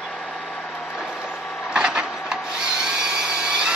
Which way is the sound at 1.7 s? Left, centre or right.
Right.